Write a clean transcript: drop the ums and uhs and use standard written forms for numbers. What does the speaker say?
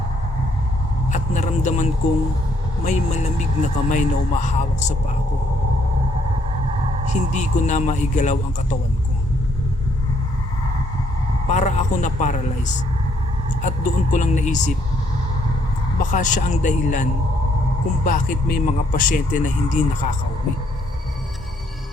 At naramdaman kong may malamig na kamay na umahawak sa paa ko. Hindi ko na maigalaw ang katawan ko. Para ako na paralyze. At doon ko lang naisip, baka siya ang dahilan kung bakit may mga pasyente na hindi nakakauwi.